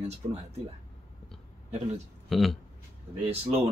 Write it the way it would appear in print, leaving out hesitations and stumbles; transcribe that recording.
Sepenuh hati lah. Ya bener. Jadi slow.